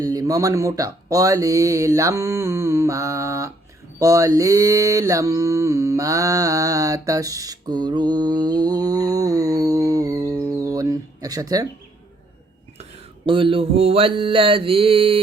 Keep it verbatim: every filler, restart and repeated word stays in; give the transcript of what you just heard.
মমান মোটা, কলিলাম মা, কলিলাম মা তাশকুরুন। একসাথে। কুল হুয়াল্লাযী।